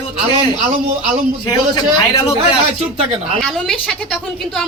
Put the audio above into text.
আলম আলম আলম বলেছে। ভাইরাল হতে চুপ থাকে না। আলমের সাথে তখন কিন্তু।